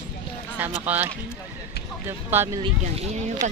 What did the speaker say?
Kasama ko aking the family gang. Ayan yung pag